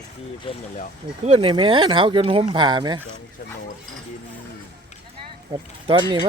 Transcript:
ที่เพิ่นนั่นแหล้ว มื้อคืนนี่แหม่หนาวจนห่มผ้าแหม่ จองโฉนดที่ดิน ตอนนี้